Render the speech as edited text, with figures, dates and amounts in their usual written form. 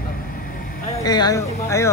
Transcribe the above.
Oke, ayo, ayo.